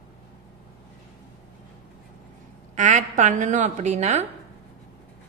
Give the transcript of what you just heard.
Add பண்ணணும் அப்படின்னா.